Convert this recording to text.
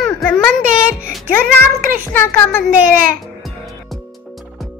मंदिर जो रामकृष्णा का मंदिर है।